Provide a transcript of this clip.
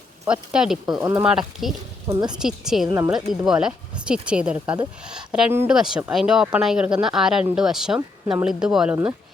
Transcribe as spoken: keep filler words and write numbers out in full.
ഒറ്റ അടിപ്പ് ഒന്ന് മടക്കി ഒന്ന് സ്റ്റിച്ച് ചെയ്ത് നമ്മൾ ഇതുപോലെ സ്റ്റിച്ച് ചെയ്തെടുക്കുക. അത് രണ്ട് വശം അതിന്റെ ഓപ്പണായി കിടക്കുന്ന ആ രണ്ട് വശം നമ്മൾ ഇതുപോലെ ഒന്ന്.